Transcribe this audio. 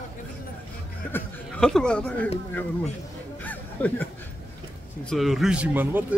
Wat een man. Ja. Zo'n ruzie, man. Wat